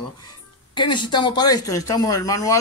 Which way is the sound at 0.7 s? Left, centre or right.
Centre.